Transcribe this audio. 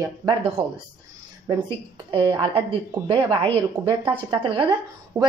باردة خالص. بمسك على قد الكوباية، بعاير الكوباية بتاعتي بتاعت الغدا.